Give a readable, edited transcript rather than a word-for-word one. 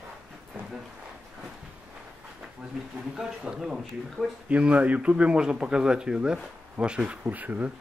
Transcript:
Тогда возьмите клубникачку, одной вам очевидно хватит. И на ютубе можно показать ее, да? Вашу экскурсию, да?